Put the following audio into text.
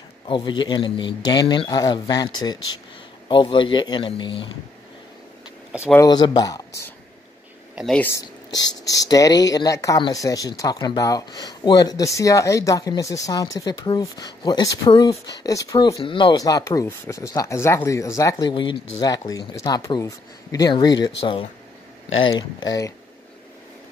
Over your enemy. Gaining an advantage over your enemy. That's what it was about. And they steady in that comment section talking about, well, the CIA documents is scientific proof. Well, it's proof. It's proof. No, it's not proof. It's not exactly when you, exactly. It's not proof. You didn't read it, so hey.